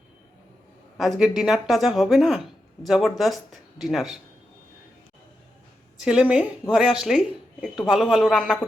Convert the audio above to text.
আজকের ডিনারটা যা হবে না, জবরদস্ত ডিনার। ছেলে মেয়ে ঘরে আসলেই একটু ভালো ভালো রান্না।